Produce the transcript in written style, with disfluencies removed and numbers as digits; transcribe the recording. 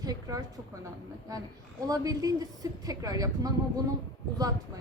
Tekrar çok önemli. Yani olabildiğince sık tekrar yapın ama bunu uzatmayın.